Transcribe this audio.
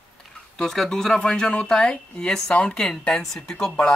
तो उसका दूसरा फंक्शन होता है ये साउंड के इंटेंसिटी को बढ़ा।